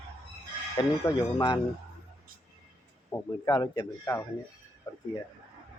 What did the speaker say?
คันนี้ก็อยู่ประมาณ69,000หรือ79,000คันนี้คอนเกียร์